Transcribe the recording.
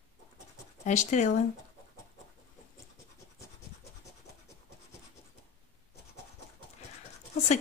A estrela. Um